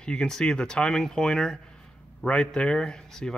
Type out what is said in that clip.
You can see the timing pointer right there. See if